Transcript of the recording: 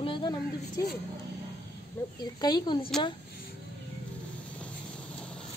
இவ்வளவுதான் நம்பிடுச்சு. இது கைக்கு வந்துச்சுன்னா.